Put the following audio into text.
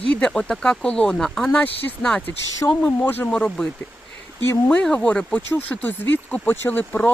Їде отака колона, а нас 16, що ми можемо робити? І ми, говорить, почувши ту звістку, почали просто.